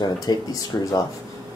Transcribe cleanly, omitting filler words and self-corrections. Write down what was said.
Going to take these screws off.